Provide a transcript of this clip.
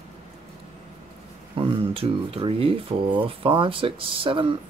1, 2, 3, 4, 5, 6, 7,